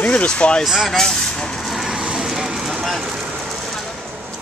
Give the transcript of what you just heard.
Think they're just flies. No.